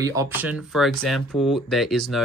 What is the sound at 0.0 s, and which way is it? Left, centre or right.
Speech, centre.